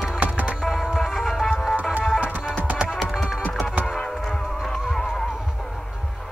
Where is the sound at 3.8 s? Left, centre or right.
Centre.